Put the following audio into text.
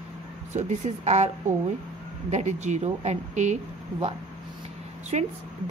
So this is our O, that is 0, and A 1. Students,